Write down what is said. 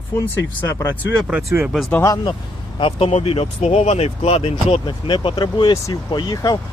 Функцій, все працює, працює бездоганно. Автомобіль обслугований, вкладень жодних не потребує, сів, поїхав.